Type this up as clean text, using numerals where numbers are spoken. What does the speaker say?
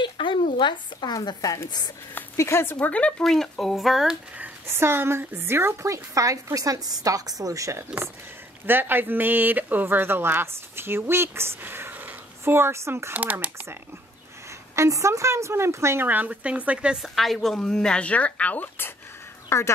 I'm less on the fence because we're gonna bring over some 0.5% stock solutions that I've made over the last few weeks for some color mixing. And sometimes when I'm playing around with things like this, I will measure out our